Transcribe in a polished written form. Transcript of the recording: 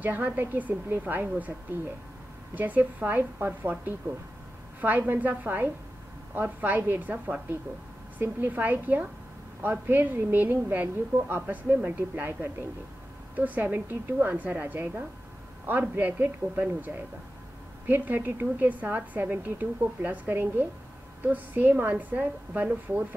जहाँ तक ये सिंप्लीफाई हो सकती है। जैसे 5 और 40 को, 5 1 ज़ा 5 और 5 8 ज़ा 40 को सिंप्लीफाई किया और फिर रिमेनिंग वैल्यू को आपस में मल्टीप्लाई कर देंगे तो 72 आंसर आ जाएगा और ब्रैकेट ओपन हो जाएगा। फिर 32 के साथ 72 को प्लस करेंगे तो सेम आंसर 104।